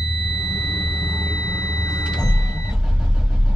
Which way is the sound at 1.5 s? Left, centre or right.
Right.